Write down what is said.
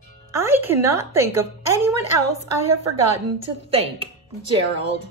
I cannot think of anyone else I have forgotten to thank. Gerald.